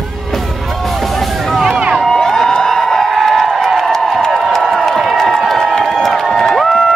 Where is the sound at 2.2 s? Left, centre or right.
Centre.